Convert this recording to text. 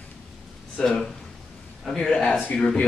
So, I'm here to ask you to repeal.